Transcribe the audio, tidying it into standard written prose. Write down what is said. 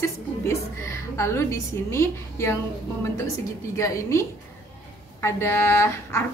Pubis. Lalu di sini yang membentuk segitiga ini ada.